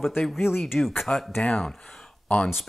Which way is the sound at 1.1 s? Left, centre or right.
Left.